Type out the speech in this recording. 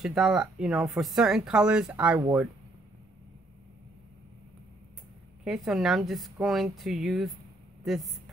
You know, for certain colors, I would. Okay, so now I'm just going to use this.